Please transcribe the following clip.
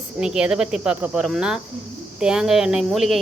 இன்றைக்கி எதை பற்றி பார்க்க போகிறோம்னா, தேங்காய் எண்ணெய் மூலிகை.